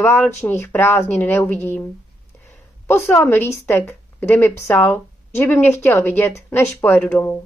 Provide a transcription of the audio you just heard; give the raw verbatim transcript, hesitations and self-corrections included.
Vánočních prázdnin neuvidím. Poslal mi lístek, kde mi psal, že by mě chtěl vidět, než pojedu domů.